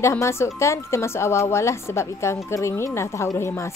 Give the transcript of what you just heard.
Dah masukkan, kita masuk awal-awal lah sebab ikan kering ni dah tahu dah yang masak.